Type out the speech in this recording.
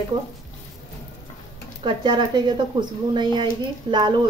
देखो कच्चा रखेंगे तो खुशबू नहीं आएगी, लाल हो।